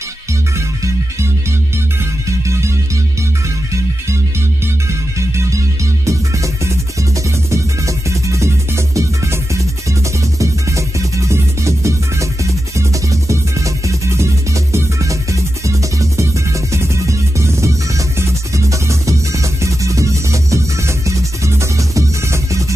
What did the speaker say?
(no speech)